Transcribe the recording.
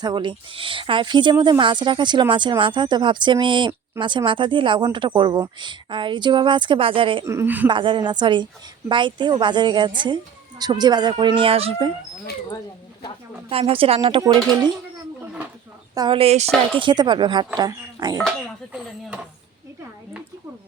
বলি। আর ফ্রিজের মধ্যে মাছ রাখা ছিল, মাছের মাথা, তো ভাবছি আমি মাছের মাথা দিয়ে লাউ ঘন্টটা করবো। আর রিজু বাবা আজকে বাজারে, বাজারে না সরি বাড়িতে, ও বাজারে গেছে, সবজি বাজার করে নিয়ে আসবে। তাই আমি ভাবছি রান্নাটা করে ফেলি, তাহলে এসে আর কি খেতে পারবে ভাতটা আগে।